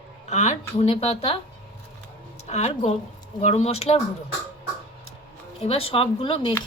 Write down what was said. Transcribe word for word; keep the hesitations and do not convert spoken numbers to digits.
আর ধনে পাতা আর গরম মশলার গুঁড়ো। এবার সবগুলো মেখে।